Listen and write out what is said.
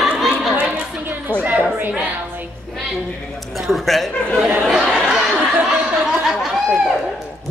While you're singing in the shower right now, like. Right?